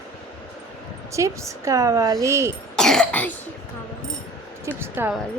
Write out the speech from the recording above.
Chips కావాలి. Chips కావాలి.